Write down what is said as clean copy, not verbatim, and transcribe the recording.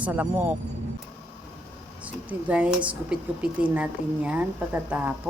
Sa lamok. So ito guys, gupit-gupitin natin yan pagkatapos.